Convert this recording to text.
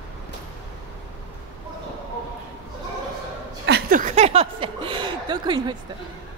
どこに落ちた？どこに落ちた？